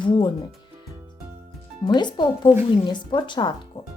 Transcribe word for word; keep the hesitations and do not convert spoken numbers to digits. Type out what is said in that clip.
Ми повинні спочатку.